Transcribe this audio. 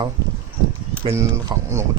เป็นของหลวง